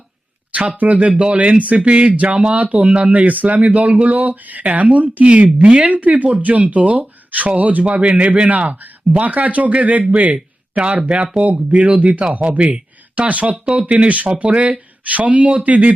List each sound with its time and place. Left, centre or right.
0.8 s speech: right
4.1 s a sound: right
4.7 s speech: right
7.9 s speech: right
10.3 s a sound: right
11.3 s speech: right